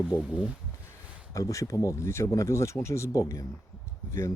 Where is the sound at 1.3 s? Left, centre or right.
Left.